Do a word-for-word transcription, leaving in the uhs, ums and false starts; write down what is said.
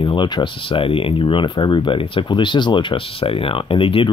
A low trust society, and you ruin it for everybody. It's like, well, this is a low trust society now. And they did.